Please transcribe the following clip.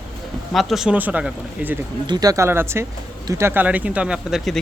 মাত্র 1600 টাকা করে। এই যে দেখুন দুইটা কালার আছে, দুইটা কালারই কিন্তু আমি আপনাদেরকে।